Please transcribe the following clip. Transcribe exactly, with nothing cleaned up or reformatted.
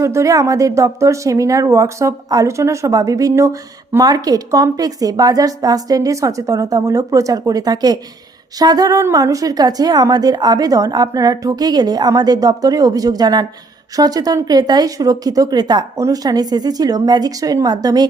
ধরে আমাদের দপ্তর সেমিনার, ওয়ার্কশপ, আলোচনা সভা, বিভিন্ন মার্কেট কমপ্লেক্সে, বাজার, বাসস্ট্যান্ডে সচেতনতামূলক প্রচার করে থাকে। সাধারণ মানুষের কাছে আমাদের আবেদন, আপনারা ঠকে গেলে আমাদের দপ্তরে অভিযোগ জানান। সচেতন ক্রেতাই সুরক্ষিত ক্রেতা। অনুষ্ঠানে শেষে ছিল ম্যাজিক শো এর মাধ্যমে।